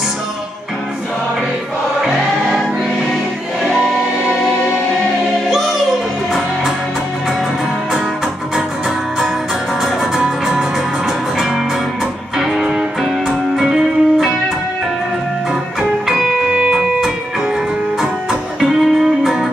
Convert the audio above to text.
Sorry for everything. Woo!